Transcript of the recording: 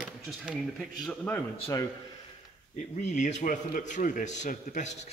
I'm just hanging the pictures at the moment, so it really is worth a look through this. So the best